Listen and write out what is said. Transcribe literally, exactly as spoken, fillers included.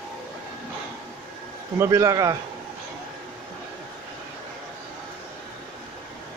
Kumabila ka.